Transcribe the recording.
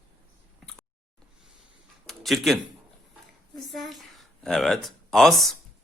Çirkin. Güzel. Evet. Az.